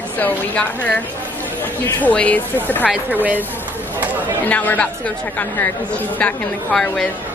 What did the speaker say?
So we got her a few toys to surprise her with. And now we're about to go check on her because she's back in the car with